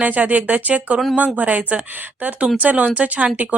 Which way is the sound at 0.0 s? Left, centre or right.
Right.